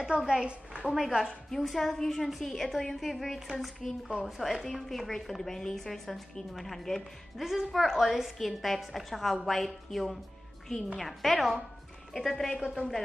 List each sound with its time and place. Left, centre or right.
0.3 s a woman's voice: right
0.9 s a woman's voice: centre
1.5 s speech: centre
12.5 s speech: centre